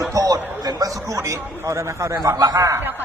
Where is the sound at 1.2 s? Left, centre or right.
Right.